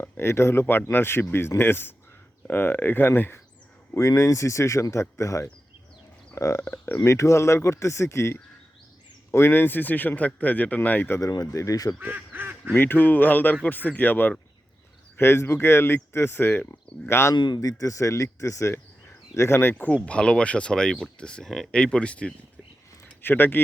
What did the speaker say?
এটা হলো partnership business, এখানে win win situation থাকতে হয়। মিঠু হালদার করতেছে কি, win win situation থাকতে হয় যেটা নাই তাদের মধ্যে, এটাই সত্য। মিঠু হালদার করছে কি, আবার ফেসবুকে লিখতেছে, গান দিতেছে, লিখতেছে, যেখানে খুব ভালোবাসা ছড়াই পড়তেছে। হ্যাঁ, এই পরিস্থিতিতে সেটা কি?